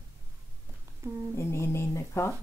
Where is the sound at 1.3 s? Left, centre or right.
Left.